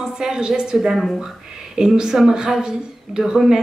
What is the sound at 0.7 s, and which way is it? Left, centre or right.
Speech, centre.